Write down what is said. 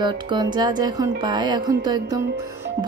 লটকন যা যা এখন পায়, এখন তো একদম।